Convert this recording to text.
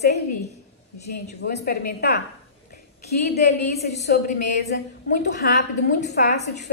Servir. Gente, vou experimentar? Que delícia de sobremesa, muito rápido, muito fácil de fazer.